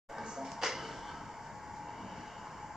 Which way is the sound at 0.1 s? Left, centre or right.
Centre.